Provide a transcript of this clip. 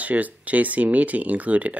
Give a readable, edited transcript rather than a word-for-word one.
Year's JC meeting included